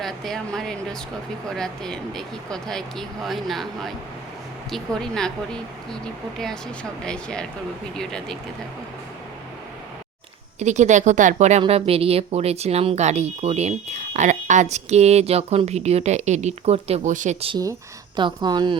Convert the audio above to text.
রাতে আমার এন্ডোস্কোপি করাতে, দেখি কোথায় কি হয় না হয়, কি করি না করি, কি রিপোর্টে আসে সবটাই শেয়ার করবো। ভিডিওটা দেখতে থাকো। এদিকে দেখো, তারপরে আমরা বেরিয়ে পড়েছিলাম গাড়ি করে। আর আজকে যখন ভিডিওটা এডিট করতে বসেছি তখন।